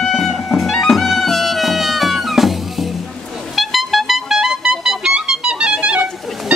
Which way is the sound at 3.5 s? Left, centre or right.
Centre.